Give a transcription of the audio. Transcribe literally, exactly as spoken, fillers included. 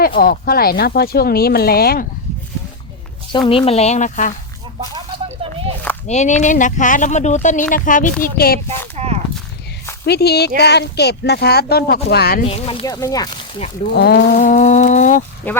ออกเท่าไหร่นะเพราะช่วงนี้มันแรง ช่วงนี้มันแรงนะคะ นี่นี่นี่นะคะ เรามาดูต้นนี้นะคะ วิธีเก็บ วิธีการเก็บนะคะ ต้นผักหวาน แหนงมันเยอะไหมเนี่ย เนี่ยดู อ๋อ เนี่ย